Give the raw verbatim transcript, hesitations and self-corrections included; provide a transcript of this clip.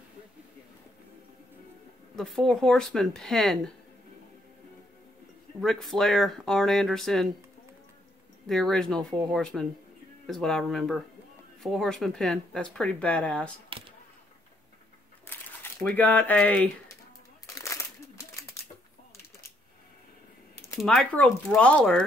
The Four Horsemen pin. Ric Flair, Arn Anderson, the original Four Horsemen is what I remember. Four Horsemen pin. That's pretty badass. We got a Micro Brawler.